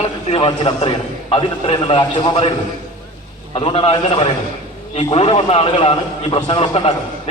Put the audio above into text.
കിട്ടിയ വാച്ചിൽ അത്രയാണ്, അതിനെത്രയെന്നുള്ള ആക്ഷേപം പറയരുത്. അതുകൊണ്ടാണ് ആദ്യം തന്നെ പറയുന്നത്, ഈ കൂടെ വന്ന ആളുകളാണ് ഈ പ്രശ്നങ്ങളൊക്കെ ഉണ്ടാക്കുന്നത്.